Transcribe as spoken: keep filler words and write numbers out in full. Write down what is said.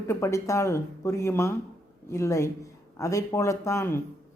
படித்தால் புரியுமா? இல்லை. அதை போலத்தான்.